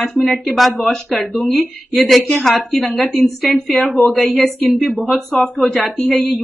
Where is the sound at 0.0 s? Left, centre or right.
Centre.